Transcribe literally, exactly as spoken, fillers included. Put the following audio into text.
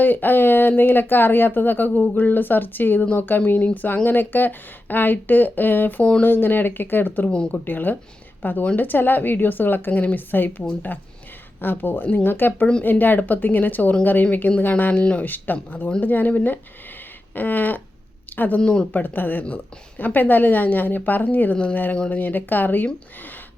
എന്തെങ്കിലുമൊക്കെ അറിയാത്തതൊക്കെ ഗൂഗിളിൽ സെർച്ച് ചെയ്ത് നോക്കാം, മീനിങ്സ് അങ്ങനെയൊക്കെ ആയിട്ട് ഫോണ് ഇങ്ങനെ ഇടയ്ക്കൊക്കെ എടുത്തിട്ട് പോകും കുട്ടികൾ. അപ്പം അതുകൊണ്ട് ചില വീഡിയോസുകളൊക്കെ ഇങ്ങനെ മിസ്സായി പോകും കേട്ടോ. അപ്പോൾ നിങ്ങൾക്ക് എപ്പോഴും എന്റെ അടുപ്പത്തിങ്ങനെ ചോറും കറിയും വെക്കുന്നത് കാണാനല്ലോ ഇഷ്ടം. അതുകൊണ്ട് ഞാൻ പിന്നെ അതൊന്നും ഉൾപ്പെടുത്താതിരുന്നത്. അപ്പോൾ എന്തായാലും ഞാൻ ഞാൻ പറഞ്ഞിരുന്ന നേരം കൊണ്ട് ഞാൻ എന്റെ കറിയും.